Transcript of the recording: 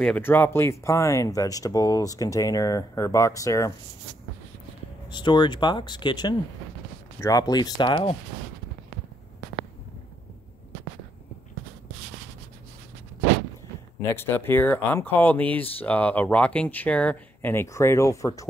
We have a Dropleaf pine vegetables container or box there. Storage box, kitchen, Dropleaf style. Next up here, I'm calling these a rocking chair and a cradle for